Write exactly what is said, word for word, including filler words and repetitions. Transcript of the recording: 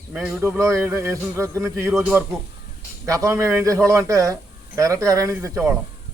మేము యూట్యూబ్లో వేసిన దగ్గర నుంచి ఈ రోజు వరకు గతంలో మేము ఏం చేసేవాళ్ళం అంటే డైరెక్ట్గా హర్యానా నుంచి తెచ్చేవాళ్ళం.